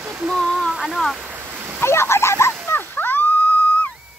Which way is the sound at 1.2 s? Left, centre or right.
Right.